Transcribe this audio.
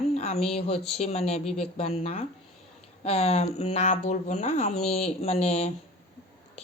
আমি হচ্ছি মানে বিবেকবান না, না বলবো না, আমি মানে।